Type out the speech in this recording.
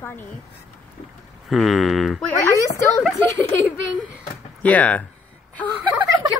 Funny. Wait, are you still taping? Yeah. Oh my